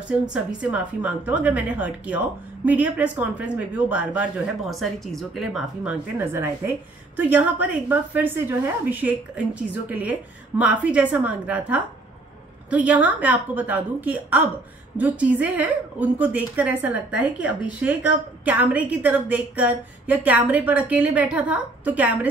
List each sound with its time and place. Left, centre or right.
0.3 s a woman's voice: centre